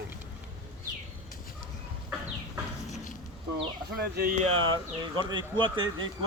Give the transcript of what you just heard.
তো আসলে যেই এই কুয়াতে যেই কুয়া।